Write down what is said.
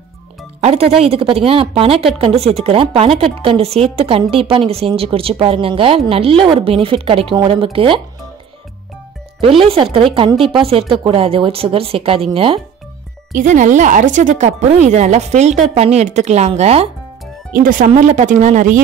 அடுத்ததாக இதுக்கு பார்த்தீங்கன்னா நான் பனக்கற்கண்டு சேர்த்துக்கிறேன். பனக்கற்கண்டு சேர்த்து கண்டிப்பாக நீங்கள் செஞ்சு குடிச்சு பாருங்கங்க, நல்ல ஒரு பெனிஃபிட் கிடைக்கும் உடம்புக்கு. வெள்ளை சர்க்கரை கண்டிப்பாக சேர்க்கக்கூடாது, ஒயிட் சுகர் சேர்க்காதீங்க. இதை நல்லா அரைச்சதுக்கு அப்புறம் இதை நல்லா ஃபில்டர் பண்ணி எடுத்துக்கலாங்க. இந்த சம்மரில் பார்த்தீங்கன்னா நிறைய